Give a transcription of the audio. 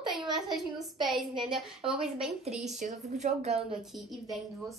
Tenho massagem nos pés, entendeu? É uma coisa bem triste. Eu só fico jogando aqui e vendo vocês.